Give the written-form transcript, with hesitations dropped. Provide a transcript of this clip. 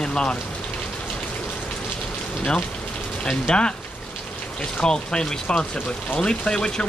lottery. You know? And that is called playing responsibly. Only play with your